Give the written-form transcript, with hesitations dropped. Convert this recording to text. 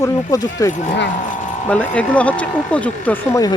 উপযুক্ত এগুলো। হ্যাঁ। মানে এগুলো হচ্ছে উপযুক্ত সময়।